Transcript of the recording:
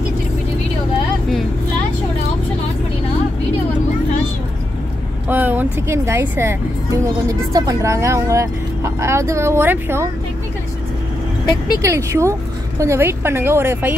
திருப்பிட்டு வீடியோவை ஃப்ளாஷோட option on பண்ணினா வீடியோ வரும்போது ஃப்ளாஷ் வரும். One second guys, இவங்க கொஞ்சம் டிஸ்டர்ப் பண்ணுறாங்க அவங்க. அது ஒரு நிமிஷம், technical issue, கொஞ்சம் வெயிட் பண்ணுங்கள். ஒரு 5.